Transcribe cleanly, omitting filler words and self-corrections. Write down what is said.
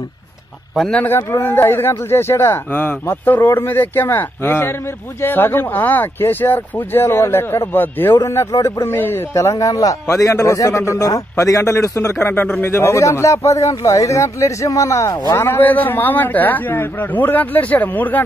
12 గంటల నుండి 5 గంటలు చేసాడా, మొత్తం రోడ్డు మీద ఎక్కామే సగం. కేసీఆర్ పూజ చేయాలి వాళ్ళు. ఎక్కడ దేవుడు ఉన్నట్లు ఇప్పుడు మీ తెలంగాణలో 10 గంటలు వస్తున్నారు, 10 గంటలు ఇడుస్తున్నారు కరెంట్ అంటారు. నిజమా? 10 గంటలు 10 గంటలు 5 గంటలు ఇడిచి మన వాన పోయేదని మామంటే 3 గంటలు ఇడిచాడు. 3 గంటలు.